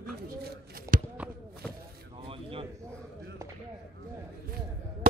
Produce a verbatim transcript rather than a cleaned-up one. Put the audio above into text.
Bravo Alican.